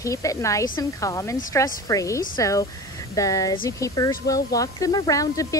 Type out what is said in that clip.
Keep it nice and calm and stress-free. So the zookeepers will walk them around a bit.